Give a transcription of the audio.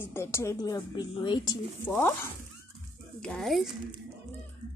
The time you have been waiting for, guys.